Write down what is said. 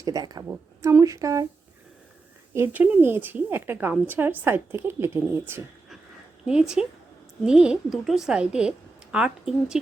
দেখাবো। নমস্কার। এর জন্য নিয়েছি একটা গামছার সাইড থেকে কেটে নিয়েছি, নিয়ে দুটো সাইডে 8 ইঞ্চি।